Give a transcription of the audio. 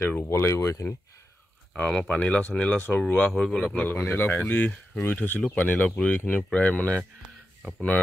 ৰুব লাগিব এইখিনি। আৰু আমাৰ পানীলাও চানীলাও চব ৰোৱা হৈ গ'ল। আপোনালোকে পানীলাও পুলি ৰুই থৈছিলোঁ, পানীলাও পুলিখিনি প্ৰায় মানে আপোনাৰ।